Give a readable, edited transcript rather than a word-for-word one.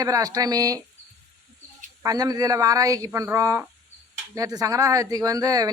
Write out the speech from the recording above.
அஷ்டமி பஞ்சமி தேதியில் வாராகிக்கு பண்ணுறோம். நேற்று சங்கராசதுர்த்திக்கு வந்து.